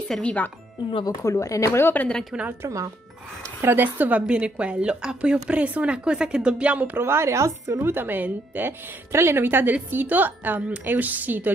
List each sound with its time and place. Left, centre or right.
0.2 s speech: left
1.0 s speech: left
1.7 s speech: left
2.6 s speech: right
3.6 s a woman's voice: right
4.3 s a woman's voice: centre
6.9 s a woman's voice: right
7.8 s a woman's voice: right